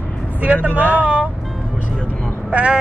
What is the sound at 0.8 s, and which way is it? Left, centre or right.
Speech, right.